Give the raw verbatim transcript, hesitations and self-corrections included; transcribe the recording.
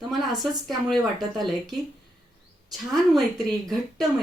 तर मला असंच त्यामुळे वाटत आलं आहे की छान मैत्री, घट्ट.